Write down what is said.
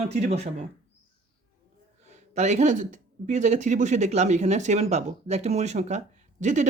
Three বসাবো। তাহলে এখানে পি এর জায়গায় থ্রি বসিয়ে দেখলাম এখানে সেভেন পাবো, যে একটা মৌলিক সংখ্যা। যেহেতু এটা।